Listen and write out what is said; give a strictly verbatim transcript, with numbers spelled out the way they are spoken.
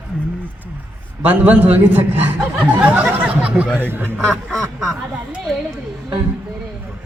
ಬಂದ್ ಬಂದ್ ಹೋಗಿತ್ತಕ್ಕ. ಅದಲ್ಲೇ ಹೇಳಿದ್ರಿ, ಬೇರೆ.